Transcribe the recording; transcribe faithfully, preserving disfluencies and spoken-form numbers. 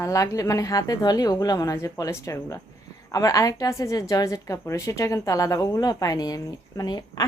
লাগলে মানে হাতে ধরলে ওগুলো মনে হয় যে পলিস্টারগুলো। আবার আরেকটা আছে যে জর্জেট কাপড়ের, সেটা কিন্তু আলাদা, ওগুলো পাইনি আমি, মানে।